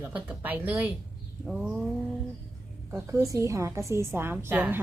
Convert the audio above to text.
แล้วเพิ่นก็ไปเลย โอ้ก็คือ45กับ43เขียน จ้ะ